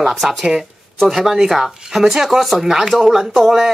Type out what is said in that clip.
垃圾車，再睇翻呢架，係咪即刻覺得順眼咗好撚多咧？